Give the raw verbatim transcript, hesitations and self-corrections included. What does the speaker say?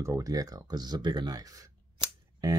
Go with the Echo because it's a bigger knife. And